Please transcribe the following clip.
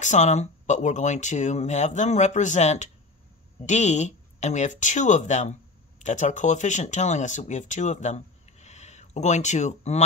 On them, but we're going to have them represent D, and we have two of them. That's our coefficient telling us that we have two of them. We're going to